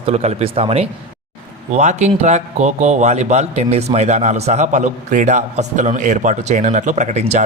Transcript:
కల్పిస్తామని, walking track, kho kho, volleyball, tennis మైదానాలు సహా పలు క్రీడా వసతులను ఏర్పాటు చేయనున్నట్లు ప్రకటించారు.